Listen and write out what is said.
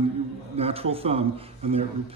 Natural thumb, and they're.